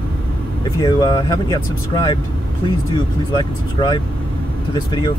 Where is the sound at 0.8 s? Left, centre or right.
Centre.